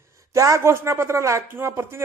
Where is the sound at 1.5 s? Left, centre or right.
Right.